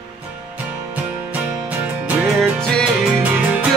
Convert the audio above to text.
Where did you